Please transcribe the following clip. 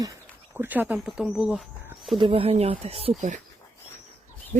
Курчатам потім було куди виганяти. Супер.